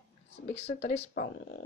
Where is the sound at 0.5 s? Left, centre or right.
Left.